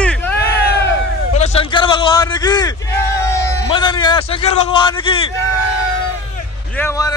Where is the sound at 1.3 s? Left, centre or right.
Centre.